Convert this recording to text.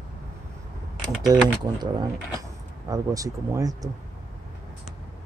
Ustedes encontrarán algo así como esto.